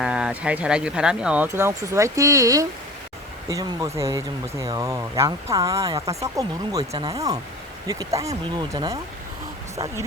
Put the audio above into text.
잘 자라길 바라며 초당옥수수 화이팅! 얘 좀 보세요. 얘 좀 보세요. 양파 약간 섞어 무른 거 있잖아요. 이렇게 땅에 묻어놓잖아요. 싹.